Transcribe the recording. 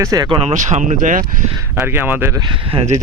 এখন আমরা সামনে যাই আর কি আমাদের যে।